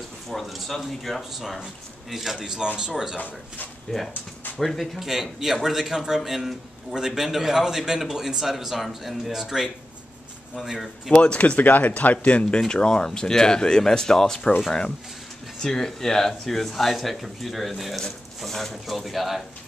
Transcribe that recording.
Before, then suddenly he drops his arms and he's got these long swords out there. Yeah. Where did they come from? Yeah, where did they come from, and were they bendable? Yeah. How are they bendable inside of his arms and straight when they were? Well, it's because the guy had typed in "bend your arms" into the MS-DOS program. To his high-tech computer in there that somehow controlled the guy.